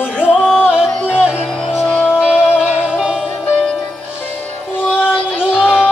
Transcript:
È bello quando.